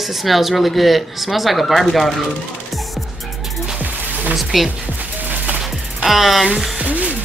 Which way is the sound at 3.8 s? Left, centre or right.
Right.